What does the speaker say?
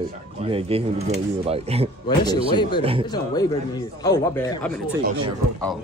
You had gave him the gun. You were like, Well, that shit way better. That shit way better than his. Oh, my bad. I'm in the tell you. Oh.